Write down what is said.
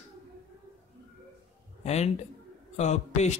and paste.